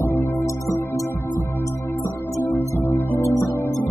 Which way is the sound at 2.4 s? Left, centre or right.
Left.